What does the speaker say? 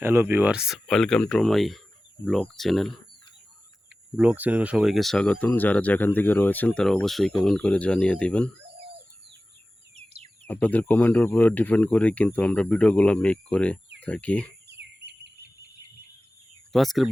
Hello viewers, welcome to my blog channel. Blog চ্যানেলে সবাইকে স্বাগতম। যারা যেখান থেকে রয়েছেন তারা অবশ্যই কমেন্ট করে জানিয়ে দিবেন। আপনাদের কমেন্টের উপর ডিপেন্ড করে কিন্তু আমরা ভিডিওগুলো মেক করে থাকি। তো আজকের